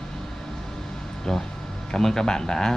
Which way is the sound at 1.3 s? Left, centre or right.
Centre.